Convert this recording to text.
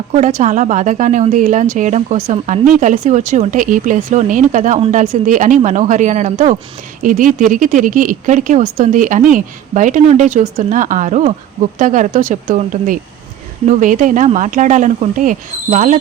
కూడా చాలా బాధగానే ఉంది ఇలా చేయడం కోసం, అన్నీ కలిసి వచ్చి ఉంటే ఈ ప్లేస్లో నేను కదా ఉండాల్సింది అని మనోహరి అనడంతో ఇది తిరిగి తిరిగి ఇక్కడికే వస్తుంది అని బయట నుండే చూస్తున్న ఆరు గుప్తా గారితో చెప్తూ ఉంటుంది. నువ్వేదైనా మాట్లాడాలనుకుంటే వాళ్ళ